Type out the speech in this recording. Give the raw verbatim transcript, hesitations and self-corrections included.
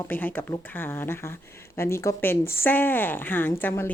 ไปให้กับลูกค้านะคะ และนี่ก็เป็นแส้หางจามรี